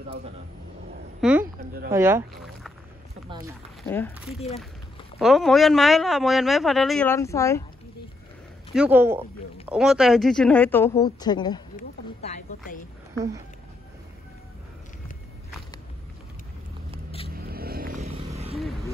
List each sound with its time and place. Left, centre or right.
1.2 s a sound: centre
1.9 s speech: centre
3.3 s speech: centre
3.8 s a man's voice: centre
5.2 s a man's voice: centre
8.7 s a man's voice: centre
11.7 s a sound: left
17.4 s vehicle: right